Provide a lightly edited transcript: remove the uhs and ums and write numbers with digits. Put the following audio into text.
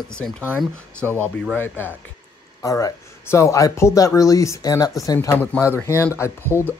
At the same time, so I'll be right back. All right, so I pulled that release, and at the same time with my other hand, I pulled